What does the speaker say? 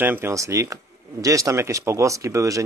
Champions League. Gdzieś tam jakieś pogłoski były, że